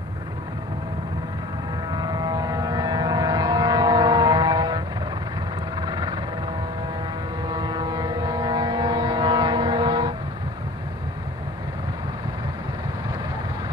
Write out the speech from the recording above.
(no speech)